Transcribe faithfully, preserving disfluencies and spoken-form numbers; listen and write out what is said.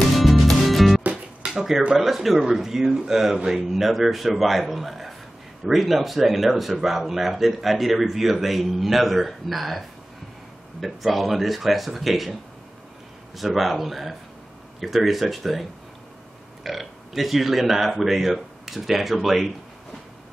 Okay, everybody, let's do a review of another survival knife. The reason I'm saying another survival knife, that I did a review of another knife that falls under this classification, the survival knife, if there is such a thing. It's usually a knife with a, a substantial blade.